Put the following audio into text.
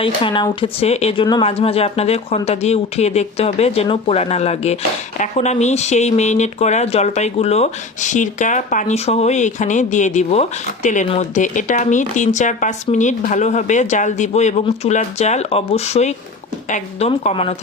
ফেনা উঠেছে, এজন্য মাঝে মাঝে আপনাদের খন্তা দিয়ে উঠিয়ে দেখতে হবে যেন পোড়া না লাগে। এখন আমি সেই মেরিনেট করা জলপাইগুলো সিরকা পানি সহই এখানে দিয়ে দিব তেলের মধ্যে। এটা আমি 3-4-5 মিনিট ভালোভাবে জাল দিব এবং চুলার জাল অবশ্যই একদম কমানো।